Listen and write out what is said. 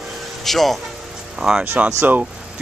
Sean. All right, Sean. So, do